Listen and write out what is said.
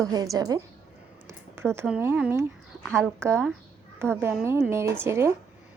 হয়ে যাবে। প্রথমে আমি হালকাভাবে আমি নেড়ে চেড়ে।